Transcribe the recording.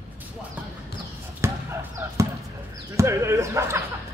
Reset, reset, reset.